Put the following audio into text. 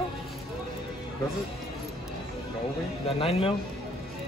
Does it? No way. The 9 mil?